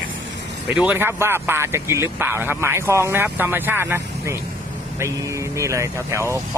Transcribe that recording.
ไปดูกันครับว่าปลาจะกินหรือเปล่านะครับ หมายคลองนะครับ ธรรมชาตินะนี่ ตีนี่เลยแถวแถว